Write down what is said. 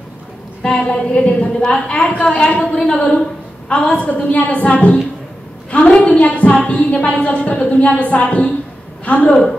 दाइहरूलाई धेरै धेरै धन्यवाद। एडको कुरै नगरौँ, आवाजको दुनियाँको साथी, हाम्रै दुनियाँको साथी, नेपाली चलचित्रको दुनियाँको साथी, हाम्रो।